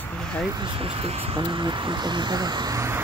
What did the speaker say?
Hij is nog steeds van de.